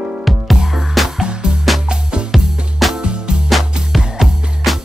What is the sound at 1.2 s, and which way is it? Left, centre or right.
Music, centre.